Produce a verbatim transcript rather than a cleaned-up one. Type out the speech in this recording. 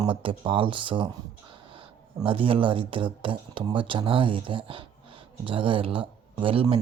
ಮತ್ತೆ ಫಾಲ್ಸ್, ನದಿಯೆಲ್ಲ ಹರಿತಿರುತ್ತೆ. ತುಂಬಾ ಚೆನ್ನಾಗಿದೆ ಜಾಗ ಎಲ್ಲ ವೆಲ್.